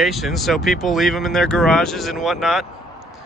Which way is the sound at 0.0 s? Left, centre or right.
Centre.